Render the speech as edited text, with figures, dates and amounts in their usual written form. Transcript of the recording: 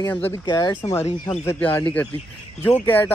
हमसे भी कैट्स हमारी हमसे प्यार नहीं करती। जो कैट।